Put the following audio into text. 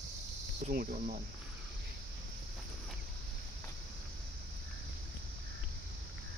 종을 얼마 안.